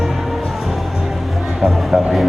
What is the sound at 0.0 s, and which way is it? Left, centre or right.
Music, centre.